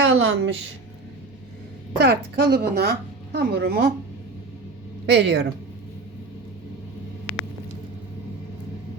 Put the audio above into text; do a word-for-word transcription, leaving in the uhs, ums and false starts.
Yağlanmış tart kalıbına hamurumu veriyorum.